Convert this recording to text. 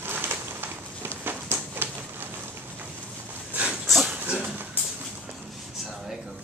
Assalamualaikum.